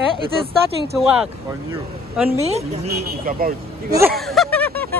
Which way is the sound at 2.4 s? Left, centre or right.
Right.